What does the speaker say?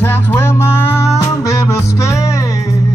That's where my baby stays.